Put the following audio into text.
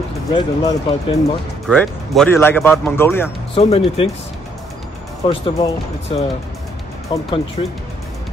Read a lot about Denmark. Great. What do you like about Mongolia? So many things. First of all, it's a home country.